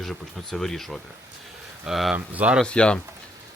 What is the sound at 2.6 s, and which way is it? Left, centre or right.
Speech, centre.